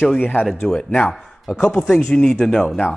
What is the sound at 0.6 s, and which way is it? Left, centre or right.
A man's voice, centre.